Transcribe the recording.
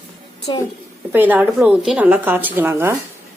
சரி. இப்போ இதை அடுப்பில் ஊற்றி நல்லா காய்ச்சிக்கலாங்க.